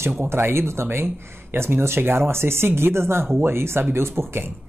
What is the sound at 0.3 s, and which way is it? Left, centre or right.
Speech, right.